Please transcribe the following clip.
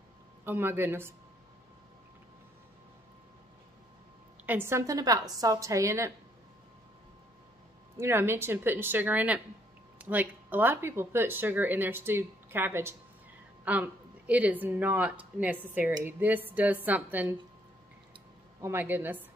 Oh my goodness. And something about sauteing it. You know, I mentioned putting sugar in it. Like, a lot of people put sugar in their stewed cabbage. It is not necessary. This does something. Oh my goodness.